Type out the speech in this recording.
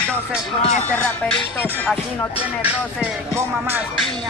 12, porque este raperito aquí no tiene roce, coma más piña.